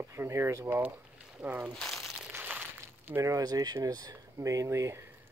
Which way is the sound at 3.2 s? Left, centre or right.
Right.